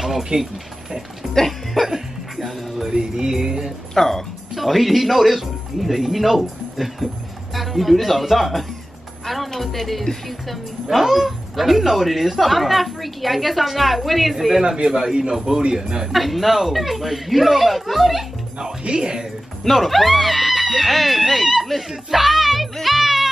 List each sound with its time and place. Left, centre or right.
0.0 s music: centre
1.2 s speech: centre
2.9 s music: right
3.9 s speech: centre
4.6 s speech: centre
14.9 s music: right
15.3 s speech: centre
15.7 s music: right
16.1 s speech: centre
18.6 s music: right
19.7 s speech: centre
22.8 s music: centre